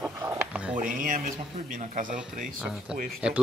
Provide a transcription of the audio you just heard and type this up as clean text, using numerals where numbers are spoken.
Porém é a mesma turbina, K03, só que com o eixo. É.